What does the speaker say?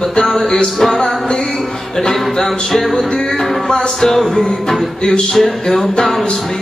A dollar is what I need, and if I'm share with you my story, would you share your dollars with me?